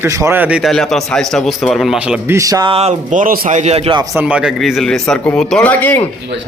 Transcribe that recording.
একটু সরাইয়া দিই, তাহলে আপনারা সাইজটা বুঝতে পারবেন। মাশাআল্লাহ, বিশাল বড় সাইজে একজন আফসান বাগা গ্রিজেল রেসার কবুতর। কিং।